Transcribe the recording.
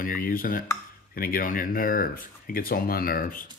When you're using it, it's gonna get on your nerves. It gets on my nerves.